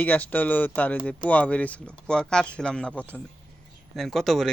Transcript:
এই গাছটা হলো তার যে পোয়া বেরিয়েছিল, পোয়া কাটছিলাম না প্রথমে, কত বড়।